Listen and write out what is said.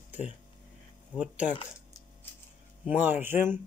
Вот так мажем.